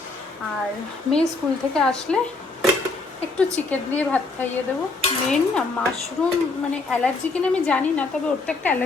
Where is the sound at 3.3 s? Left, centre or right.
Centre.